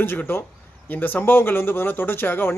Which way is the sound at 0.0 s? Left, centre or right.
Left.